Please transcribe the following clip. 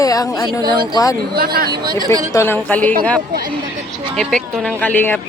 Ang ano ng kwan, epekto ng kalingap. Epekto ng kalingap.